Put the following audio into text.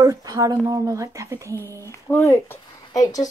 Paranormal activity. Look, it just.